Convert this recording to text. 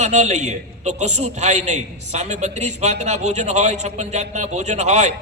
ન લઈએ તો કશું થાય નહીં. સામે 32 ભાતના ભોજન હોય, 56 જાતના ભોજન હોય.